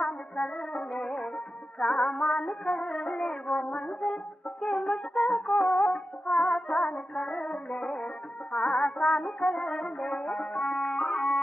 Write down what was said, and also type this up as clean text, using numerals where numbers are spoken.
कर ले, सामान कर ले, वो मंजिल की मुश्किल को आसान कर ले, आसान कर ले।